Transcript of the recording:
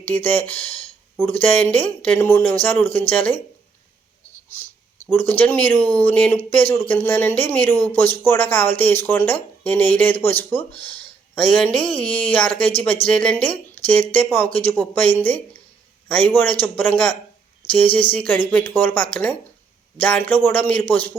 ఉడుకుతాయండి. 2-3 నిమిషాలు ఉడికించాలి. ఉడికించండి మీరు. నేను ఉప్పు వేసి ఉడికిస్తున్నానండి. మీరు పసుపు కూడా కావాలితే వేసుకోండి, నేను వేయలేదు పసుపు. అయ్యండి ఈ అర కేజీ పచ్చిరొయ్యలండి చేస్తే పావు కేజీ పప్పు అయింది. అవి కూడా శుభ్రంగా చేసేసి కడిగి పెట్టుకోవాలి పక్కనే. దాంట్లో కూడా మీరు పసుపు.